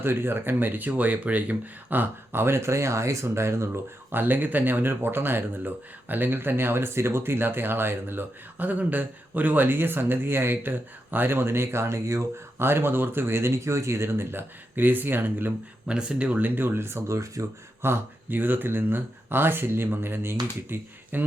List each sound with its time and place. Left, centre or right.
0.0 s speech: right
4.1 s speech: right
15.9 s speech: centre
16.6 s speech: right
17.4 s speech: right
17.8 s speech: right